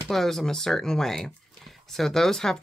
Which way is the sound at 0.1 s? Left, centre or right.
Centre.